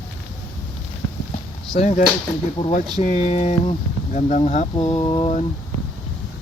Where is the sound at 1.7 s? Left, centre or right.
Left.